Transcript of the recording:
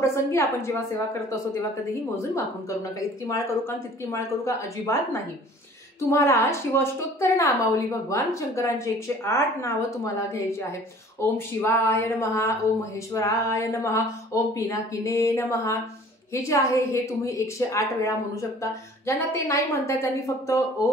प्रसंगी आपण जेव्हा सेवा करत असतो तेव्हा कधीही मोजून मापून करू नका. इतकी माळ करू का तितकी माळ करू का, अजिबात नाही. तुम्हाला शिवअष्टोत्तर नामावली भगवान शंकरांची 108 नावं तुम्हाला घ्यायची आहे. ओम शिवाय नमः, ओम महेश्वराय नमः, ओम पिनाकिने नमः, हे जे आहे हे तुम्ही 108 वेळा म्हणू शकता. ज्यांना ते नाही म्हणताय त्यांनी फक्त ओम.